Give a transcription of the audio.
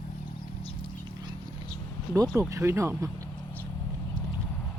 ดกดกจ้ะพี่น้อง